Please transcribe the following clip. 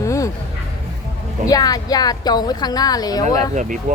ม ญาติจองไว้ข้างหน้าแล้ว นั่นแหละ อะ เผื่อมีพวก